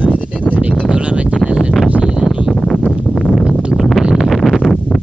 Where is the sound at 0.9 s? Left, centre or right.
Right.